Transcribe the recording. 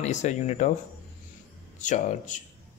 Is a unit of charge.